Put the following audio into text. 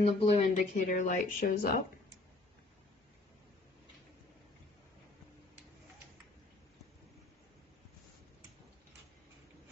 The blue indicator light shows up.